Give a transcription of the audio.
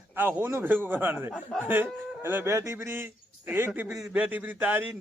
આ હોનું ભેગું કરવાનું છે. એટલે બે ટીપરી, એક ટીપરી, બે ટીપરી તારી.